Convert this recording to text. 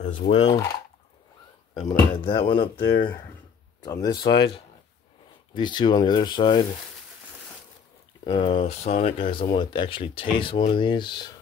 As well. I'm gonna add that one up there on this side. These two on the other side. Sonic, guys, I want to actually taste one of these.